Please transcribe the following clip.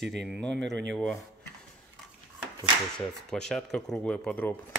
Серийный номер у него. Тут получается площадка круглая под робот.